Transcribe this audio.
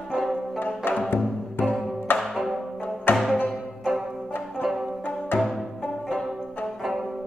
(no speech)